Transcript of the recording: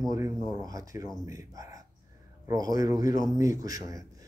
Беморию нороҳатиро мебарад, роҳҳои рӯҳиро мекушояд.